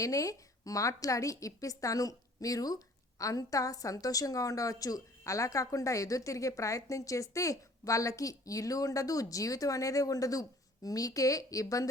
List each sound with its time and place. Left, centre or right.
0.0 s a woman's voice: left